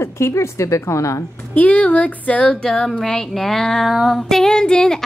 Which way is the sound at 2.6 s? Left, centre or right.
Centre.